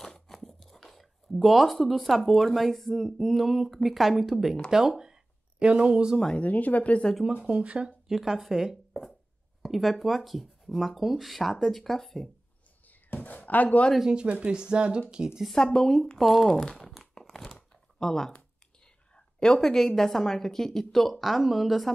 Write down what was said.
Gosto do sabor, mas não me cai muito bem. Então, eu não uso mais. A gente vai precisar de uma concha de café e vai pôr aqui, uma conchada de café. Agora, a gente vai precisar do quê? De sabão em pó. Ó lá. Eu peguei dessa marca aqui e tô amando essa